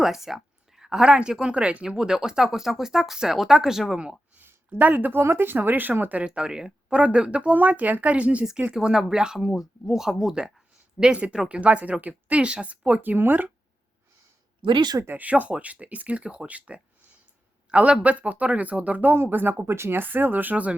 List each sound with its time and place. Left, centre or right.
0.0 s speech: centre
4.8 s speech: right
6.2 s speech: centre
8.7 s speech: centre
11.0 s speech: right
12.4 s speech: centre
13.0 s speech: right
15.2 s speech: right
19.1 s speech: right
19.6 s speech: right
20.0 s speech: right